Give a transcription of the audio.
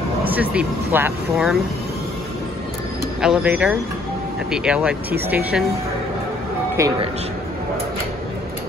This is the platform elevator at the Alewife T station, Cambridge.